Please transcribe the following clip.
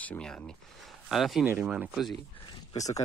Prossimi anni. Alla fine rimane così. In questo caso.